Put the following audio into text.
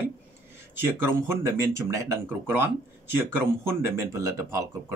ជាក្រុមហ៊ុនដែលមានចំណេះដឹងគ្រប់គ្រាន់ជាក្រុមហ៊ុនដែលមានផលិតផលគ្រប់គ្រាន់។